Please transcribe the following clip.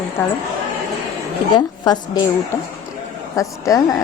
ಕುಂತಾಳು. ಇದು first day ಊಟ. First.